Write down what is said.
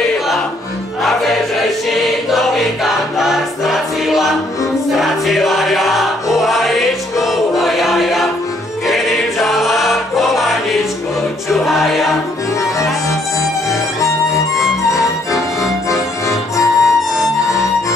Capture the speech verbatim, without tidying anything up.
A kdeže nový kantár stracila, stracila ja u hajičku hojaja, kedy vzala kovaničku čuhaja.